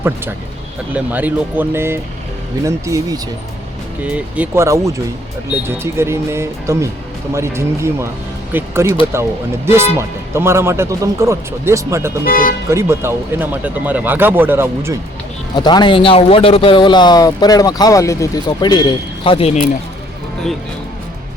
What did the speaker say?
પણ જાગે. એટલે મારી લોકોને વિનંતી એવી છે કે એકવાર આવવું જોઈએ, એટલે જેથી કરીને તમે તમારી જિંદગીમાં કંઈક કરી બતાવો અને દેશ માટે, તમારા માટે તો તમે કરો જ છો, દેશ માટે તમે કંઈક કરી બતાવો. એના માટે તમારે વાઘા બોર્ડર આવવું જોઈએ. આ ધાણી અહીંયા બોર્ડર ઉપર ઓલા પરેડમાં ખાવા લીધી હતી તો પડી રહી, ખાધી નહીં ને.